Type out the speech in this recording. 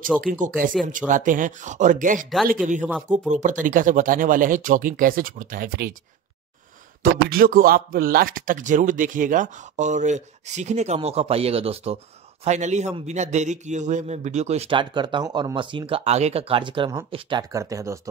Checking को कैसे हम छुड़ाते हैं और गैस डाल के भी हम आपको प्रॉपर तरीका से बताने वाले हैं चौकिंग कैसे छोड़ता है फ्रिज। तो वीडियो को आप लास्ट तक जरूर देखिएगा और सीखने का मौका पाइएगा दोस्तों। फाइनली हम बिना देरी किए हुए मैं वीडियो को स्टार्ट करता हूं और मशीन का आगे का कार्यक्रम हम स्टार्ट करते हैं दोस्तों।